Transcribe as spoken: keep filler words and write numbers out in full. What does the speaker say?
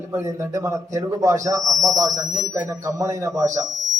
ఏంటంటే మన తెలుగు భాష అమ్మ భాష, అన్నిటికైనా కమ్మనైన భాష.